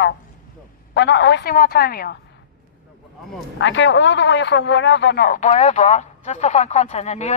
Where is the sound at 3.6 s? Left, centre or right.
Left.